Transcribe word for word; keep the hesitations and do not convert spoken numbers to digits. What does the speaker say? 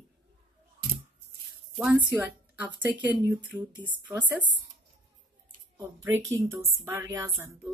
Once you are, have taken you through this process of breaking those barriers and those